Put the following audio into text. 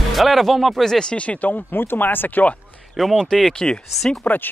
Galera, vamos lá pro exercício então, muito massa aqui, ó. Eu montei aqui 5 pratinhos.